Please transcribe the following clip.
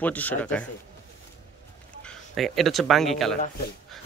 2500 টাকায়। দেখেন, এটা হচ্ছে বাঙ্গি কালার।